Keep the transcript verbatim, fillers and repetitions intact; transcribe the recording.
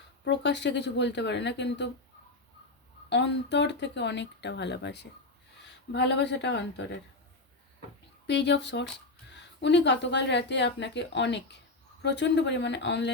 প্রকাশ্যে কিছু বলতে পারে না, কিন্তু অন্তর থেকে অনেকটা ভালোবাসে। ভালোবাসাটা অন্তরের। Page of swords, উনি গতকাল রাতে আপনাকে অনেক প্রচণ্ড পরিমাণে অনলাইন।